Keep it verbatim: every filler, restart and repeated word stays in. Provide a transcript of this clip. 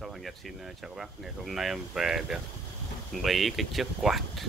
Hàng Nhật xin chào các bác. Ngày hôm nay em về được mấy cái chiếc quạt.